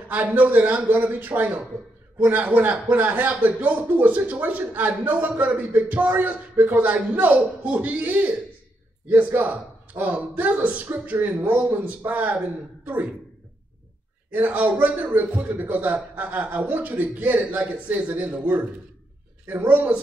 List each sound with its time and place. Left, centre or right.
0.1 s speech: centre
14.3 s speech: right